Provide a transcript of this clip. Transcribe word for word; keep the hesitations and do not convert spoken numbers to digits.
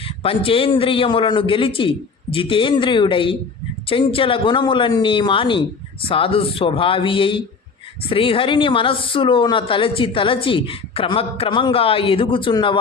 పంచేంద్రియములను గెలిచి జితేంద్రియుడై, చంచల గుణములన్నీ మాని సాధు స్వభావి అయి, శ్రీహరిని మనస్సులోన తలచి తలచి క్రమక్రమంగా ఎదుగుచున్న.